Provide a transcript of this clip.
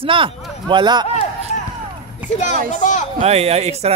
Na. Wala. Ay, extra.